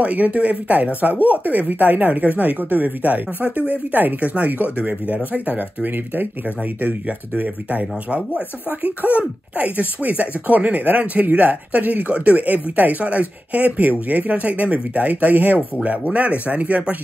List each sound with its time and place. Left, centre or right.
0.0 s speech: right
5.9 s speech: right